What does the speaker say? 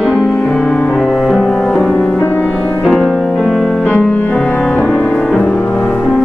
(no speech)